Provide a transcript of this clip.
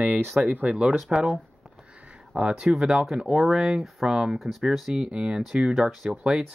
A slightly played Lotus Petal, 2 Vedalken Orrery from Conspiracy, and 2 Darksteel Plates.